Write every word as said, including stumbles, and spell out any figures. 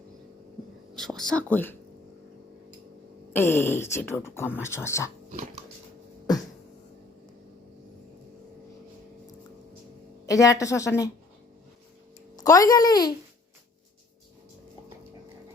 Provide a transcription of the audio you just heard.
শশা কই? এই যে ডোডু কমা শশা। এই যে একটা শশা নে। কই গেলি?